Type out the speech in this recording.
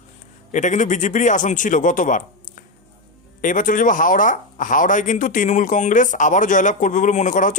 এটা কিন্তু বিজেপিরই আসন ছিল গতবার। এবার চলে যাবো হাওড়া। হাওড়ায় কিন্তু তৃণমূল কংগ্রেস আবারও জয়লাভ করবে বলে মনে করা হচ্ছে।